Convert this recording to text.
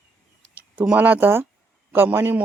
तुम्हाला आता कमानी.